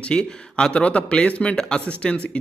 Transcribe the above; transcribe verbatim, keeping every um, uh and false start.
ఆ తర్వాత placement assistance.